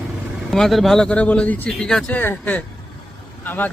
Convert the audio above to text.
তোমাদের ভালো করে বলে দিচ্ছি, ঠিক আছে? আমার।